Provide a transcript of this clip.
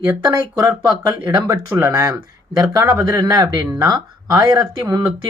எத்தனை குறட்பாக்கள் இடம்பெற்றுள்ளன? இதற்கான பதில் என்ன அப்படின்னா 1300.